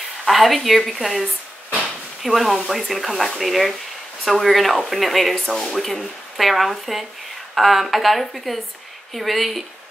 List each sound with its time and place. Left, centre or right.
0.2 s speech: centre